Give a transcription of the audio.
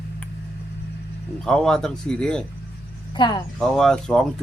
เขาว่าจังซี่เด้ ค่ะ เขาว่า